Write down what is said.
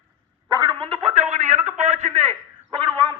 ఒకడు ముందు పోతే ఒకడు వెనక పోవచ్చింది, ఒకడు.